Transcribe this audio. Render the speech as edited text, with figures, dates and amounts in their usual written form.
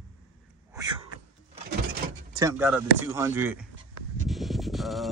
Temp got up to 200.